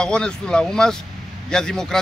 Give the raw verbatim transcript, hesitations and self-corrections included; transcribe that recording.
Αγώνες του λαού μας για δημοκρατία.